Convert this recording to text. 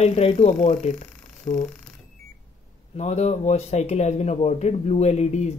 I'll try to abort it. So now the wash cycle has been aborted, blue LED is